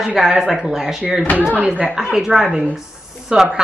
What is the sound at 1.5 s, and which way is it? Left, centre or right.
Speech, right.